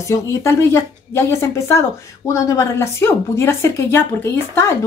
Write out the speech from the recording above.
Y tal vez ya hayas empezado una nueva relación. Pudiera ser que ya, porque ahí está el